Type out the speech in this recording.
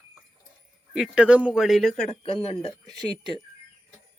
ഇട്ടത് മുകളിൽ കിടക്കുന്നുണ്ട് ഷീറ്റ്.